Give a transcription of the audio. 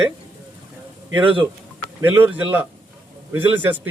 ఈరోజు నెల్లూరు జిల్లా vigilance SP.